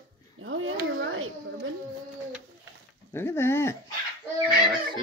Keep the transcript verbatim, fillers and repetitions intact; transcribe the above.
Oh yeah, you're right, bourbon. Look at that. Oh, that's